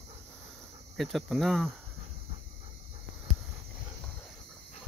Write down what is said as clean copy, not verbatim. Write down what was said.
けちゃったな。